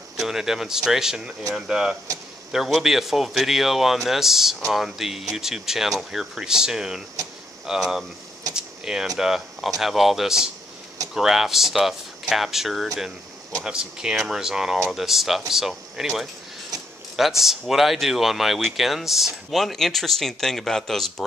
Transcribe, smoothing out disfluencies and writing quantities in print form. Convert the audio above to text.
Doing a demonstration, and there will be a full video on this on the YouTube channel here pretty soon. And I'll have all this graph stuff captured, and we'll have some cameras on all of this stuff. So anyway, that's what I do on my weekends. One interesting thing about those